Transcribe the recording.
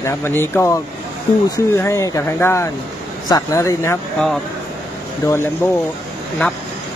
นะครับวันนี้ก็กู้ชื่อให้กับทางด้านศักดิ์นรินทร์นะครับก็ โดนแลมโบ้นับ